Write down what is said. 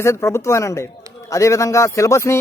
ప్రభుత్వమేనండి. అదేవిధంగా సిలబస్ని.